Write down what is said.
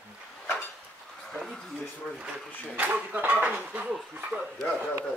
Стоит здесь вроде переключение. Вроде как какую-нибудь ставит. Да.